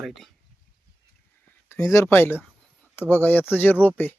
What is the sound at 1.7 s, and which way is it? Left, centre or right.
Speech, left.